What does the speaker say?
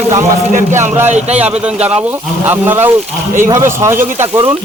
গ্রামবাসীদেরকে আমরা এটাই আবেদন জানাবো, আপনারাও এইভাবে সহযোগিতা করুন।